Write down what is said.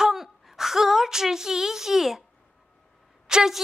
何止一夜？这。